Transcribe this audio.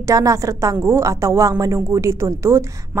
Dana tertangguh atau wang menunggu dituntut.